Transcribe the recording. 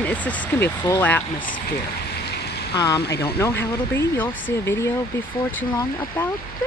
It's just gonna be a full atmosphere. I don't know how it'll be. You'll see a video before too long about